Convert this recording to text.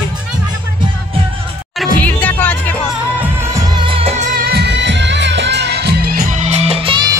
আর ভিড় দেখো আজকে কত।